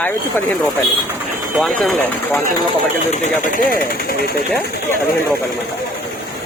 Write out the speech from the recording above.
కాయ వచ్చి 15 రూపాయలు. కోనసీమలో కొబ్బరికాయలు దొరుకుతాయి కాబట్టి రేట్ అయితే 15 రూపాయలు అన్నమాట.